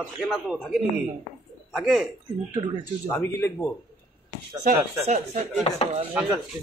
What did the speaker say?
থাকে না তো, থাকে নাকি? থাকে। মুখটা ঢুকে যাচ্ছে। আমি কি লিখবো? Sir, sir, sir, एक सवाल है।